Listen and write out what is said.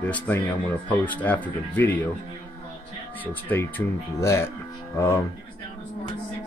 This thing I'm going to post after the video, so stay tuned for that.